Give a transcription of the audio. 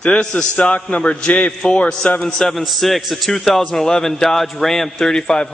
This is stock number J4776, a 2011 Dodge Ram 3500.